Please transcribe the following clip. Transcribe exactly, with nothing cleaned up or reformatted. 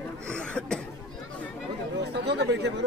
व्यवस्था तो बैठे।